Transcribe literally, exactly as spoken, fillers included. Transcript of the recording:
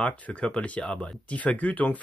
Markt für körperliche Arbeit. Die Vergütung